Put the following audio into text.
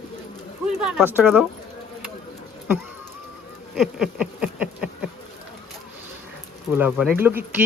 5 টাকা দাও। পোলাপান এগুলো কি?